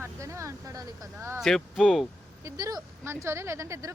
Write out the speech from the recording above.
స్మార్ట్గానే మాట్లాడాలి కదా. చెప్పు. ఇద్దరు మంచోళ్ళే, లేదంటే ఇద్దరు.